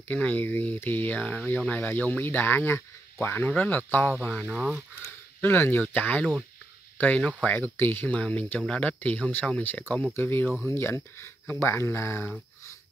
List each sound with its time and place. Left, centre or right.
0.1 s speech: left
5.4 s speech: left